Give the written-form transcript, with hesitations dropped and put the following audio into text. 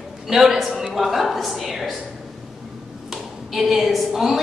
Notice when we walk up the stairs, it is only